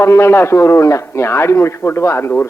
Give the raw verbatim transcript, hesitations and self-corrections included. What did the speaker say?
பிறந்தாண்டா சோறுன்னா நீ ஆடி முடிச்சு போட்டு வா அந்த ஒரு.